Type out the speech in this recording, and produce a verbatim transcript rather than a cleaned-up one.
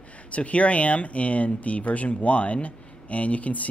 So here I am in the version one, and you can see